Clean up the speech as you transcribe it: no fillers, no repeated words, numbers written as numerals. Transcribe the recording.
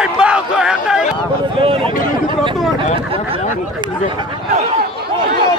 Irmão, tô retardado!